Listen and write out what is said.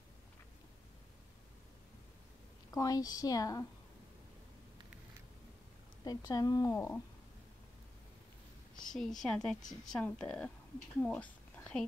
刮一下，再沾墨，试一下在纸上的墨黑。